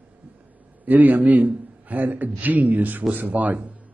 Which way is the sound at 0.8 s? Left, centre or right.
Right.